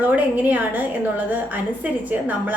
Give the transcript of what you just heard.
നമ്മളോട് എങ്ങനെയാണ് എന്നുള്ളത് അനുസരിച്ച് നമ്മൾ